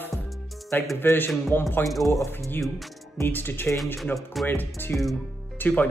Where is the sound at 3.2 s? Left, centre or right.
Left.